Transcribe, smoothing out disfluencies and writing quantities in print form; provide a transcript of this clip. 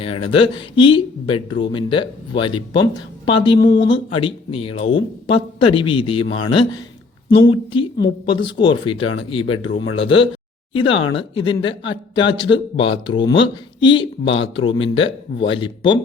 ആണിത്. ഈ ബെഡ്റൂമിന്റെ വലിപ്പം 13 അടി നീളവും 10 അടി വീതിയുമാണ്. 130 സ്ക്വയർ ഫീറ്റാണ് ഈ ബെഡ്റൂം ഉള്ളത്. ഇതാണ് ഇതിന്റെ അറ്റാച്ച്ഡ് ബാത്റൂം. ഈ ബാത്റൂമിന്റെ വലിപ്പം